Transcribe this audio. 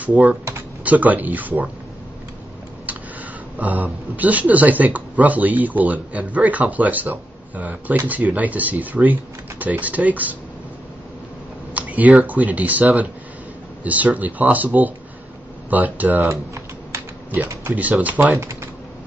Took on e4. The position is, I think, roughly equal and very complex, though. Play continued knight to c3, takes, takes. Here, queen to d7 is certainly possible, but yeah, queen d7 is fine.